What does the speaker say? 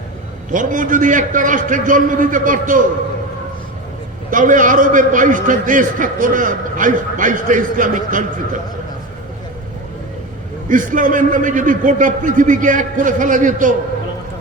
ধর্ম যদি একটা রাষ্ট্রের জন্ম দিতে পারত, তাহলে আরবে 22টা দেশ থাকতো না, 22টা ইসলামিক কান্ট্রি থাকতো। ইসলামের নামে যদি গোটা পৃথিবীকে এক করে ফেলা যেত।